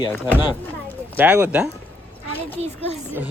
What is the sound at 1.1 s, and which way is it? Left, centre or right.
Speech, centre.